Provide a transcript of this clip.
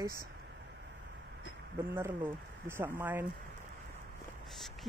Guys, bener loh, bisa main ski.